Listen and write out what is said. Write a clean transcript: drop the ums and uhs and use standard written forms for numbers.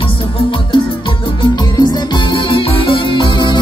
Con otras, no entiendo qué quieres de mí.